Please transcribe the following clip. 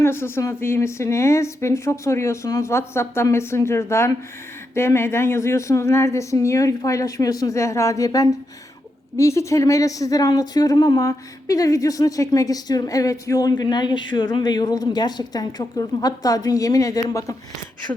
Nasılsınız, iyi misiniz? Beni çok soruyorsunuz. WhatsApp'tan, Messenger'dan, DM'den yazıyorsunuz. Neredesin, niye örgü paylaşmıyorsun Zehra diye. Ben bir iki kelimeyle sizlere anlatıyorum ama bir de videosunu çekmek istiyorum. Evet, yoğun günler yaşıyorum ve yoruldum. Gerçekten çok yoruldum. Hatta dün yemin ederim bakın şu.